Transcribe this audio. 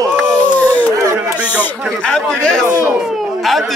After this.